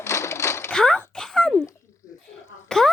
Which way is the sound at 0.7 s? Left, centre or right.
Centre.